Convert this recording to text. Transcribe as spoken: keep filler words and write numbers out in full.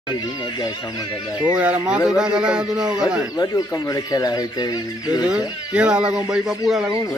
تو يار مان تو سان ڳالهايان، تون نه ڳالهائين. وڏو ڪم رکيل آهي هتي. ڪيئن ٿا لڳون ٻئي پپورا لڳون نه.